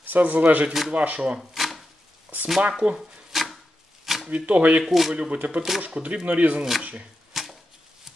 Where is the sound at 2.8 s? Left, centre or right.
Right.